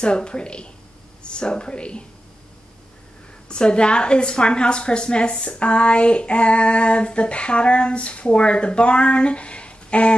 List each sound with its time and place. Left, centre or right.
0.0 s female singing: left
3.4 s female singing: left
5.6 s female singing: left